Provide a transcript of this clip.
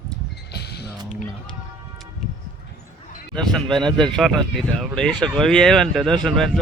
દર્શનભાઈ નજર શોર્ટ જ દીધા. આપણે ઈશક આવી આવ્યા ને તો દર્શનભાઈ.